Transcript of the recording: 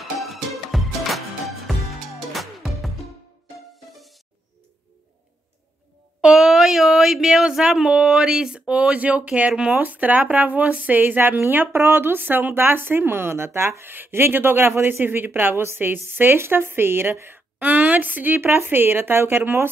Oi, oi, meus amores! Hoje eu quero mostrar pra vocês a minha produção da semana, tá? Gente, eu tô gravando esse vídeo pra vocês sexta-feira, antes de ir pra feira, tá? Eu quero mostrar.